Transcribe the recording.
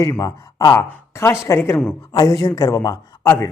આ ખાસ કાર્યક્રમનું આયોજન કરવામાં આવેલું.